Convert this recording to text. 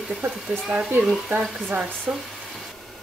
Patatesler bir miktar kızarsın.